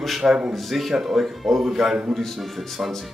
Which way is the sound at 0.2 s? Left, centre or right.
Right.